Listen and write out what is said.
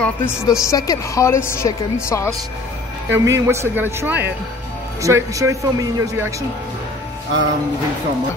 This is the second hottest chicken sauce, and me and Winston are going to try it. Should I film me and yours reaction? You can film.